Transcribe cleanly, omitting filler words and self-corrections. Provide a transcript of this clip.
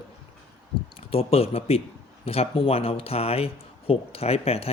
ตัวเปิดมาปิดนะครับ เมื่อวานเอาท้าย 6 ท้าย 8 ท้าย